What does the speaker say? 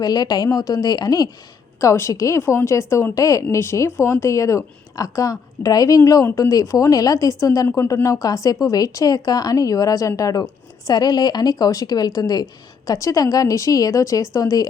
వెళ్ళే టైం అవుతుంది అని కౌశికి ఫోన్ చేస్తూ ఉంటే నిషి ఫోన్ తీయదు. అక్క డ్రైవింగ్లో ఉంటుంది, ఫోన్ ఎలా తీస్తుంది అనుకుంటున్నావు, కాసేపు వెయిట్ చేయక్క అని యువరాజ్ అంటాడు. సరేలే అని కౌశికి వెళ్తుంది. ఖచ్చితంగా నిషి ఏదో చేస్తోంది.